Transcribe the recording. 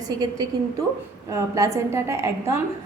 সেক্ষেত্রে কিন্তু প্লাসেন্টাটা একদম।